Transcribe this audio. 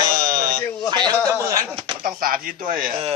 ไม่ใช่วัว ไข่แล้วจะเหมือน มันต้องสาธิตด้วยอะ